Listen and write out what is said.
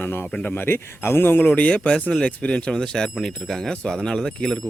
பண்ணணும் அப்படின்ற மாதிரி அவங்கவுங்களுடைய பர்சனல் எக்ஸ்பீரியன்ஸை வந்து ஷேர் பண்ணிட்டு இருக்காங்க. ஸோ அதனால தான் கீழே இருக்க.